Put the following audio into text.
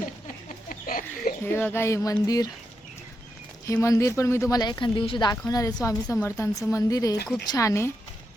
हे बघा हे मंदिर. हे मंदिर पण मी तुम्हाला एखाद दिवशी दाखवणार आहे. स्वामी समर्थांचं मंदिर आहे, खूप छान आहे.